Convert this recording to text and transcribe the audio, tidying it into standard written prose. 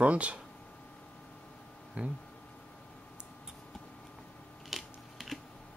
Front. Okay.